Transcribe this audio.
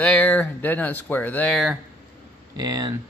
There, dead nut square there, and